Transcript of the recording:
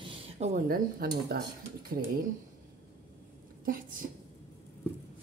اولا غنوضع الكرعين تحت.